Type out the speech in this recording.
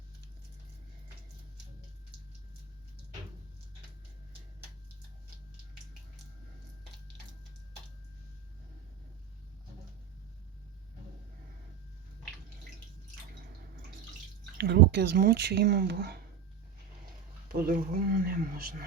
Руки змочуємо, бо по-другому не можна.